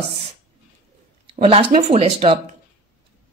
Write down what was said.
और लास्ट में full stop.